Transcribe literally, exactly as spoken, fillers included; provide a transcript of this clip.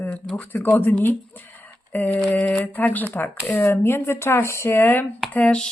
dwóch tygodni. Także tak, w międzyczasie też.